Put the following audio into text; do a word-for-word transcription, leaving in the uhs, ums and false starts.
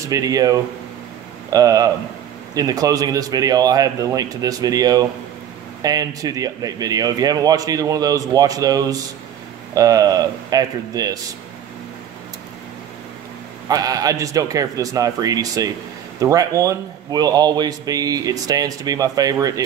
Video. Um, in the closing of this video, I have the link to this video and to the update video. If you haven't watched either one of those, watch those uh, after this. I, I just don't care for this knife for E D C. The Rat one will always be, it stands to be my favorite. It